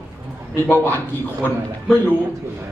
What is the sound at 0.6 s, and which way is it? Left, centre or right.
Speech, left.